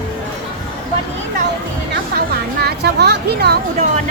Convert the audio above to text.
วันนี้เรามีน้ำปลาหวานมาเฉพาะพี่น้องอุดร.